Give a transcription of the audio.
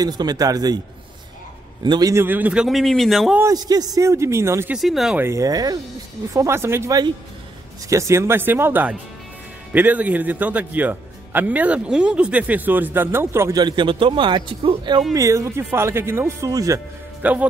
Nos comentários aí. Não, não fica com mimimi não. Oh, esqueceu de mim. Não, não esqueci não. Aí é informação que a gente vai esquecendo, mas sem maldade. Beleza, guerreiros? Então tá aqui, ó. Um dos defensores da não troca de óleo de câmbio automático é o mesmo que fala que aqui não suja. Então eu vou